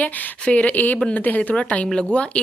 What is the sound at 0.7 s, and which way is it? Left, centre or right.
Speech, left.